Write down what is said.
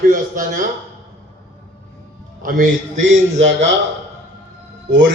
असताना आम्ही तीन जागा.